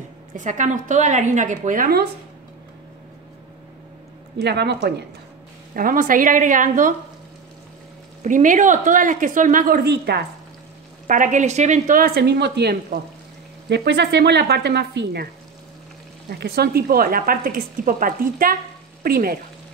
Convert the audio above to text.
Le sacamos toda la harina que podamos y las vamos poniendo. Las vamos a ir agregando. Primero todas las que son más gorditas, para que les lleven todas al mismo tiempo. Después hacemos la parte más fina. Las que son tipo, la parte que es tipo patita, primero.